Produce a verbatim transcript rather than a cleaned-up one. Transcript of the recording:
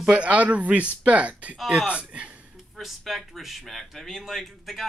But out of respect, Uh, it's... Respect, respect. I mean, like, the guy.